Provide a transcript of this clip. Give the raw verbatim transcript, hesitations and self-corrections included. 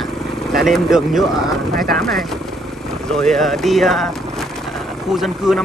Là lên đường nhựa hai tám này, rồi đi khu dân cư năm.